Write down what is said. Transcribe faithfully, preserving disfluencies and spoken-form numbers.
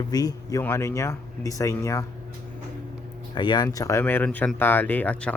V yung ano niya, design niya. Ayan, tsaka meron siyang tali at tsaka